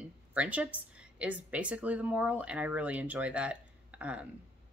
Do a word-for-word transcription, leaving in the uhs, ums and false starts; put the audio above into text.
Friendships is basically the moral, and I really enjoy that. Um,